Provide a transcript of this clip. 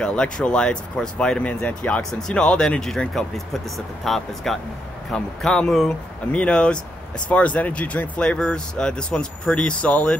Electrolytes, of course, vitamins, antioxidants. You know, all the energy drink companies put this at the top. It's got camu camu, aminos. As far as energy drink flavors, this one's pretty solid.